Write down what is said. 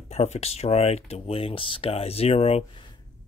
Perfect Strike, the Wing Sky Zero.